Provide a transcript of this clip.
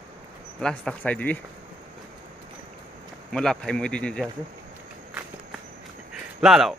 Last tak sai dibi. Moi la bhai moi duijon jai ase. La lao.